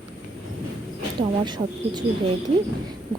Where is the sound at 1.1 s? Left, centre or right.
Centre.